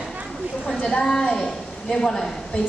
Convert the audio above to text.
ทุกคนจะได้เรียกว่าอะไรไป